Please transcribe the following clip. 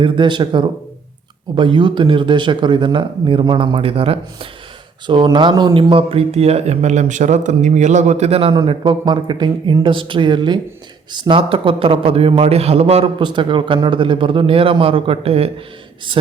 ನಿರ್ದೇಶಕರು, ಒಬ್ಬ ಯೂತ್ ನಿರ್ದೇಶಕರು ಇದನ್ನು ನಿರ್ಮಾಣ ಮಾಡಿದ್ದಾರೆ. ಸೊ ನಾನು ನಿಮ್ಮ ಪ್ರೀತಿಯ MLM ಶರತ್. ನಿಮಗೆಲ್ಲ ಗೊತ್ತಿದೆ, ನಾನು ನೆಟ್ವರ್ಕ್ ಮಾರ್ಕೆಟಿಂಗ್ ಇಂಡಸ್ಟ್ರಿಯಲ್ಲಿ ಸ್ನಾತಕೋತ್ತರ ಪದವಿ ಮಾಡಿ ಹಲವಾರು ಪುಸ್ತಕಗಳು ಕನ್ನಡದಲ್ಲಿ ಬರೆದು ನೇರ ಮಾರುಕಟ್ಟೆ.